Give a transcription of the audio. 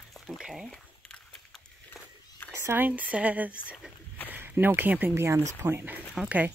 Okay. The sign says no camping beyond this point. Okay.